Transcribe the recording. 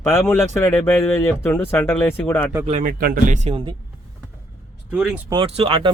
13,75,000 చెప్తుండు. Central AC కూడా, auto climate control AC ఉంది. Touring sports auto.